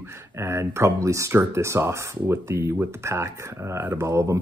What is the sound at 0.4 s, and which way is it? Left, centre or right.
Speech, right.